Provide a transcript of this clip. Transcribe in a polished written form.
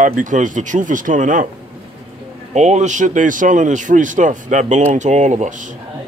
Because the truth is coming out. All the shit they selling is free stuff that belong to all of us.